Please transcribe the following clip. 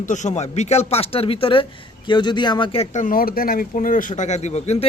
সময় বিকাল 5টার ভিতরে কেউ যদি আমাকে একটা নর দেন আমি 1500 টাকা দিব। কিন্তু।